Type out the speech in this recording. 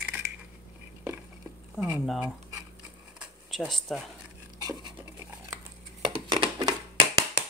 Oh no. Just the.